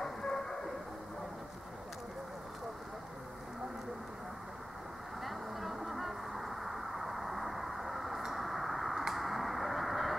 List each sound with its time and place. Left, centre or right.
0.0 s train: centre
5.2 s vehicle: centre